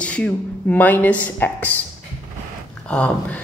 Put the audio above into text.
2 minus x.